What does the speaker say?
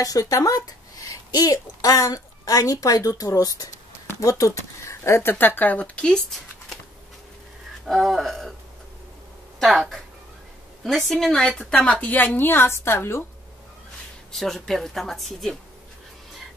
Большой томат, и они пойдут в рост. Вот тут это такая вот кисть. Так, на семена этот томат я не оставлю. Все же первый томат съедим.